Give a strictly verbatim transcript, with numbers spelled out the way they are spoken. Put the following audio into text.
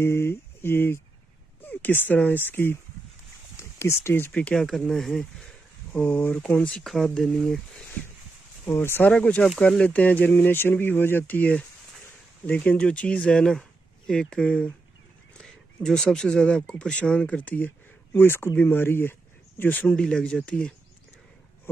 ये किस तरह इसकी किस स्टेज पे क्या करना है और कौन सी खाद देनी है और सारा कुछ आप कर लेते हैं, जर्मिनेशन भी हो जाती है। लेकिन जो चीज़ है ना एक जो सबसे ज़्यादा आपको परेशान करती है वो इसको बीमारी है जो सुंडी लग जाती है।